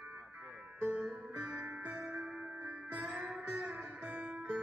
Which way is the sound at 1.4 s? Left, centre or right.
Right.